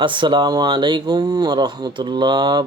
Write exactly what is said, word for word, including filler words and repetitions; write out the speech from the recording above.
আসসালামু আলাইকুম রহমতুল্লাহ।